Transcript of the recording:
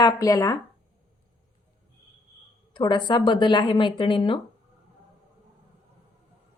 आपल्याला थोडासा बदल आहे मैत्रिणींनो.